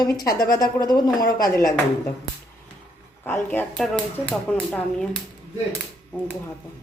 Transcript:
আমি ছাদা বাদা করে দেবো, তোমারও কাজে লাগবে না তখন। কালকে একটা রয়েছে, তখন ওটা আমি অঙ্ক হাঁকো।